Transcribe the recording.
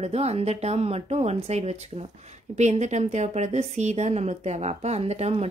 அந்த டேர்ம் மட்டும் one side வச்சுக்கணும். இப்போ எந்த டேர்ம் தேவைப்படுது? சி தான் நம்மளுக்கு தேவை. அப்போ அந்த டேர்ம் மட்டும்.